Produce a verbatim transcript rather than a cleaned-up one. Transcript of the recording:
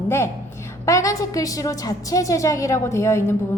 빨간색 글씨로 자체 제작이라고 되어 있는 부분.